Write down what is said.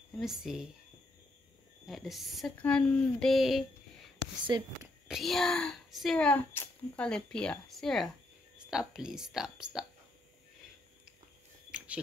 Let me see. Like the second day, I said, Pia, Sarah, I call it Pia, Sarah, stop please, stop, stop. She